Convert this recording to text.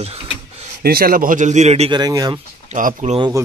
इंशाल्लाह बहुत जल्दी रेडी करेंगे हम आप लोगों को।